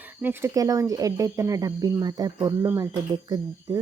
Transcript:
Next ಕೆಲವೊಂಜಿ ಎಡ್ಡೆ ಇತ್ತಿನ ಡಬ್ಬಿನ್ ಮಾತ ಪೊರ್ಲು ಮಲ್ತ್ ದೆಕ್ಕುದು.